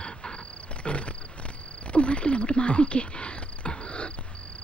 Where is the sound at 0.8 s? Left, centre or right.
Left.